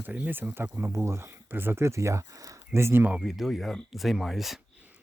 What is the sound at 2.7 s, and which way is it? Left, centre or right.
Speech, right.